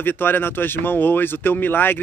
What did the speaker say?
Vitória nas tuas mãos hoje, o teu milagre.